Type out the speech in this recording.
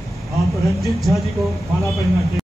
आप रंजीत झा जी को माला पहना के।